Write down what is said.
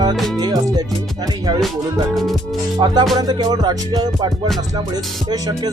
ध्येय असल्याचे त्यांनी यावेळी बोलून दाखवले. आतापर्यंत केवळ राजकीय पाठबळ नसल्यामुळेच हे शक्य.